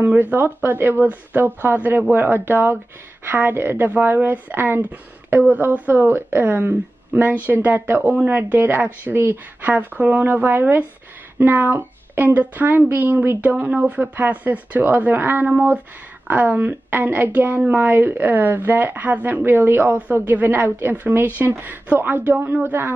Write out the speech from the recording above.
Result, but it was still positive where a dog had the virus, and it was also mentioned that the owner did actually have coronavirus. Now, in the time being, we don't know if it passes to other animals. And again, my vet hasn't really also given out information, so I don't know the